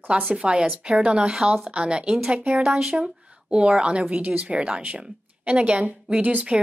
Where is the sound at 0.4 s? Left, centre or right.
Right.